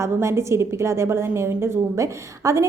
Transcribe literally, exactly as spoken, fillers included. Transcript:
ബാബുമാന്റെ ചിരിപ്പിക്കൽ, അതേപോലെ തന്നെ നെവിന്റെ സൂമ്പെ, അതിനെ.